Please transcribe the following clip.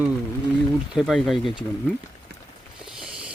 우리 대박이가 이게 지금. 응?